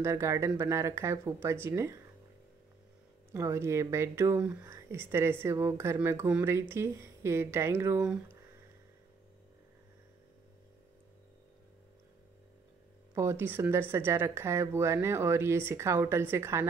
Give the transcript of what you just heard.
सुंदर गार्डन बना रखा है फूफा जी ने। और ये बेडरूम, इस तरह से वो घर में घूम रही थी। ये डाइनिंग रूम बहुत ही सुंदर सजा रखा है बुआ ने। और ये शिखा होटल से खाना।